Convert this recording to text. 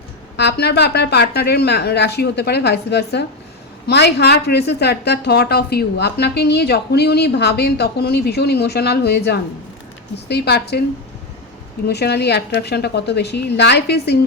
আপনার বা আপনার পার্টনারের রাশি হতে পারে, vice versa. My heart races at the thought of you. আপনাকে নিয়ে যখনই উনি ভাবেন, তখন উনি ভীষণ ইমোশনাল হয়ে যান। বুঝতেই পারছেন ইমোশনালি অ্যাট্রাকশনটা কত বেশি। Life is.